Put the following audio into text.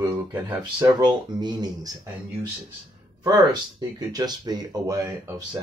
Can have several meanings and uses. First, it could just be a way of saying.